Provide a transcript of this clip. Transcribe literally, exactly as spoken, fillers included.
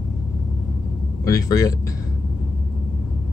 What did you forget?